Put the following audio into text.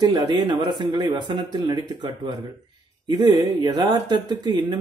அதே நவரசங்களை வசனத்தில் நடித்து காட்டுவார்கள். இது யதார்த்தத்துக்கு இன்னும்.